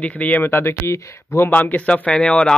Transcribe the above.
दिख रही है। बता दूं कि भुवन बाम के सब फैन हैं और।